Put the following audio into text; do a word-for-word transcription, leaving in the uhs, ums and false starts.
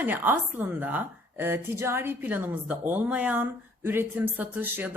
Yani aslında e, ticari planımızda olmayan üretim, satış ya da